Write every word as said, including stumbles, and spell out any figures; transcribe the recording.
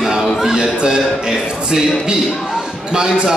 Genau wie der F C Wil. Gemeinsam.